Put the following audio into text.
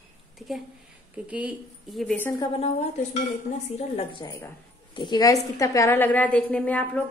ठीक है, क्योंकि ये बेसन का बना हुआ है तो इसमें इतना सीरा लग जाएगा। देखिए गाइस कितना प्यारा लग रहा है देखने में। आप लोग।